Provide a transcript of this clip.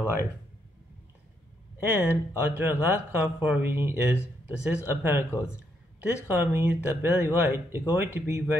Life. And our last card for reading is the Six of Pentacles. This card means that Betty White is going to be very